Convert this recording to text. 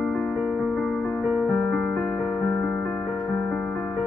(no speech)